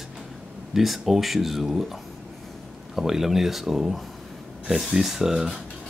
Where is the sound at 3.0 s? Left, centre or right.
Centre.